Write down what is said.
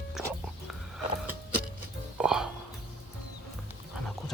하나 꽂아.